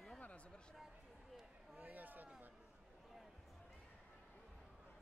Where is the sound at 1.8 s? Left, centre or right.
Right.